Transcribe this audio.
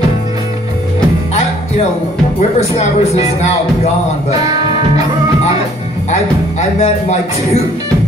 You know, Whippersnappers is now gone, but I met my two.